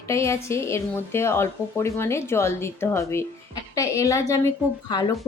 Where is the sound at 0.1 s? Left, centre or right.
Centre.